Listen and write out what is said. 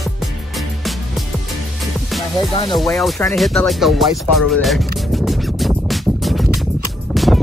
My head got in the way. I was trying to hit that like the white spot over there.